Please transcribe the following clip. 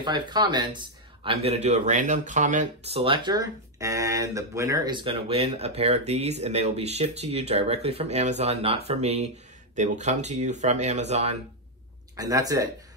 5 comments, I'm going to do a random comment selector, and the winner is going to win a pair of these, and they will be shipped to you directly from Amazon, not from me. They will come to you from Amazon, and that's it.